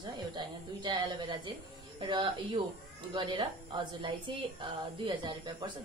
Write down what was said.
एउटा हैन दुईटा aloe vera gel र यो गरेर हजुरलाई चाहिँ 2000 रुपियाँ पर्छ।